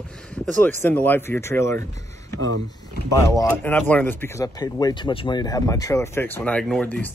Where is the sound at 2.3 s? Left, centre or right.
Right.